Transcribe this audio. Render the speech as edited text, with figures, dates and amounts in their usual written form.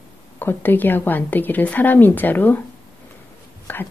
겉뜨기하고 안뜨기를 사람 인자로.